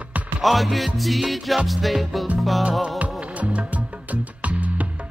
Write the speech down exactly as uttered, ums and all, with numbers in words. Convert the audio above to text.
All your teardrops, they will fall.